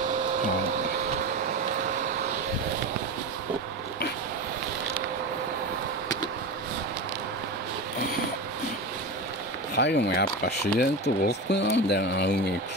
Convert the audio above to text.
最後もやっぱ自然と多くなんだよな、海。